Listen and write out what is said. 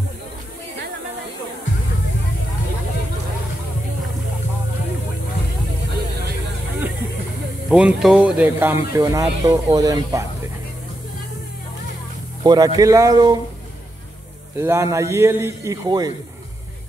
Punto de campeonato o de empate. Por aquel lado, la Nayeli y Joel.